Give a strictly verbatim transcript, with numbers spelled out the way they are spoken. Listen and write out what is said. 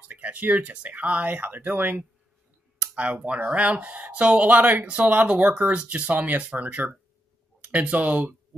To the cashier, just say hi, how they're doing. I wander around. So a lot of so a lot of the workers just saw me as furniture. And so